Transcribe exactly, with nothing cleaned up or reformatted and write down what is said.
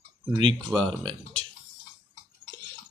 Requirement.